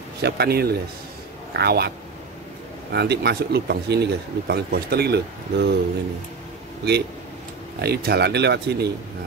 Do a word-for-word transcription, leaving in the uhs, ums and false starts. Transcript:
Siapkan ini guys, kawat. Nanti masuk lubang sini guys, lubang bostel ini loh. Loh ini. Oke. Nah, ini jalannya lewat sini. Nah,